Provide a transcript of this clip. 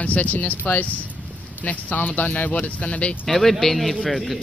Searching this place. Next time I don't know what it's going to be. Yeah, we've been here for a good